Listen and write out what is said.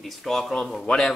The stock ROM or whatever.